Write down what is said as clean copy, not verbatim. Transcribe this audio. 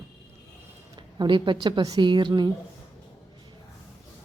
அப்படியே பச்சை பசீர்னு.